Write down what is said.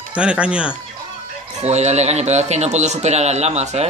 Dale caña. Joder, dale caña, pero es que no puedo superar al lama, ¿sabes?